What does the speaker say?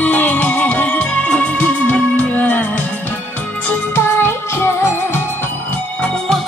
我永远期待着。我。